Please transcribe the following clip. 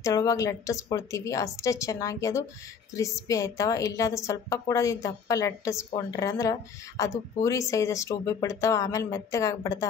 ತೆಳುವಾಗಿ ಲಟ್ಟಿಸ್ಕೊಳ್ತೀವಿ ಅಷ್ಟೇ ಚೆನ್ನಾಗಿ ಅದು ಕ್ರಿಸ್ಪಿ ಆಯ್ತವ. ಇಲ್ಲಾಂದ್ರೆ ಸ್ವಲ್ಪ ಕೂಡ ನೀವು ದಪ್ಪ ಲಟ್ಟಿಸ್ಕೊಂಡ್ರೆ ಅಂದ್ರೆ ಅದು ಪೂರಿ ಸೈಜಷ್ಟು ಉಬ್ಬಿ ಬಿಡ್ತಾವೆ, ಆಮೇಲೆ ಮೆತ್ತಗಾಗ್ಬಿಡ್ತಾವೆ.